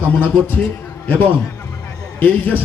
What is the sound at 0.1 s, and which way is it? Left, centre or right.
Speech, left.